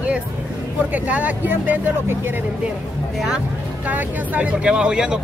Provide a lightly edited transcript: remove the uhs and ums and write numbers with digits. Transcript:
Es porque cada quien vende lo que quiere vender, ¿verdad? Cada quien sabe. ¿Por qué vas huyendo?